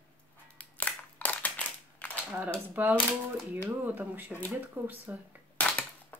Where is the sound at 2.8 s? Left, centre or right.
Right.